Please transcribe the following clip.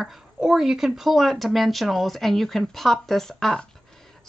Or you can pull out dimensionals and you can pop this up.